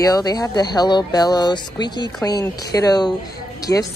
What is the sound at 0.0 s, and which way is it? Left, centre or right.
Speech, centre.